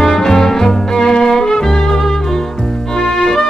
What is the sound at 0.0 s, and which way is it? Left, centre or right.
Music, centre.